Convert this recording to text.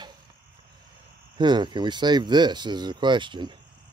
Huh, can we save this is the question.